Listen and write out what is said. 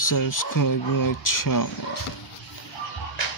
Subscribe my channel.